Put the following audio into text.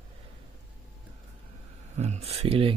And feeling.